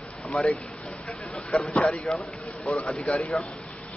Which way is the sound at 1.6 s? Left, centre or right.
Left.